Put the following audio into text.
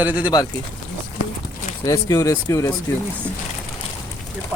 अरे ते बारकी. Rescue, rescue, rescue.